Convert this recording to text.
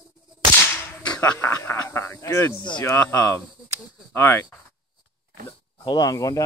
Good job. All right. Hold on, I'm going down.